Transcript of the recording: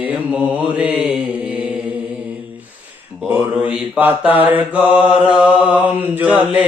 মোরে। বড়ই পাতার গরম জলে।